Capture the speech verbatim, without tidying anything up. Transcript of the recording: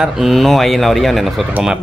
No ahí en la orilla donde nosotros vamos a